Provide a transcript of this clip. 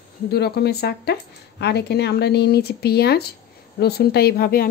দু রকমের শাকটা। আর এখানে আমরা নিয়ে নিয়েছি পেঁয়াজ, রসুনটা এইভাবে।